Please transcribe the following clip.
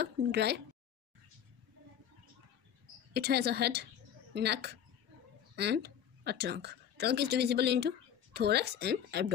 Dry. It has a head, neck and a trunk. Trunk is divisible into thorax and abdomen.